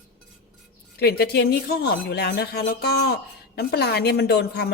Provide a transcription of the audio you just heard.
กลิ่นกระเทียมนี่เขาหอมอยู่แล้วนะคะ แล้วก็น้ำปลาเนี่ยมันโดนความ